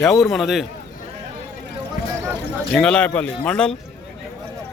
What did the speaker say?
Yeah ఊరు మనది? ఇంగలాయపల్లి మండల్.